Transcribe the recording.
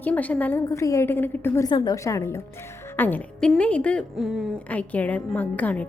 പക്ഷെ എന്നാലും നമുക്ക് ഫ്രീ ആയിട്ട് ഇങ്ങനെ കിട്ടുമ്പോൾ ഒരു സന്തോഷമാണല്ലോ. അങ്ങനെ പിന്നെ ഇത് ഐക്കിയയുടെ മഗ്ഗാണ്.